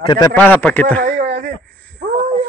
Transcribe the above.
¿Qué te pasa, Paquita?